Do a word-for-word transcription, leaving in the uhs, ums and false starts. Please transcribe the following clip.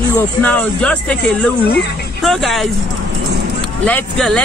Europe. Now just take a look. So guys, let's go. Let's